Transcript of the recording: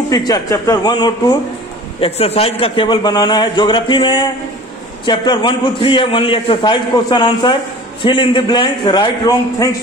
Picture chapter 1 और 2 exercise का केवल बनाना है। ज्योग्राफी में चैप्टर 1 2 3 है, only exercise question answer, fill in the blanks, right wrong things.